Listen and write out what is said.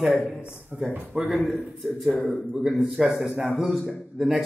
Okay, we're gonna discuss this now. Who's the next?